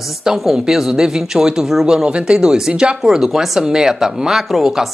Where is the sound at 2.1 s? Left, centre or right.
Right.